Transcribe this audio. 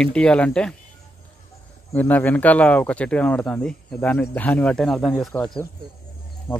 Hint ఇవ్వాలంటే మీరు నా వెనకాల ఒక చెట్టు కనబడుతుంది, దాన్ని బట్టి అర్థం చేసుకోవచ్చు. మా